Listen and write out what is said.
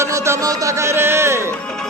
दमवता काय रे?